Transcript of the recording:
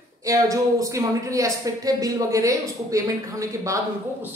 जो उसके monetary aspect है, बिल वगैरह, उसको पेमेंट होने के बाद उनको उस।